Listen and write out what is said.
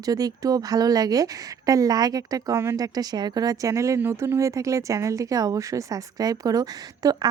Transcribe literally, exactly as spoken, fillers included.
যদি একটুও ভালো লাগে একটা লাইক, একটা কমেন্ট, একটা শেয়ার করো। আর চ্যানেলে নতুন হয়ে থাকলে চ্যানেলটিকে অবশ্যই সাবস্ক্রাইব করো। তো।